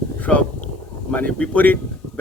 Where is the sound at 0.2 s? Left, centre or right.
Left.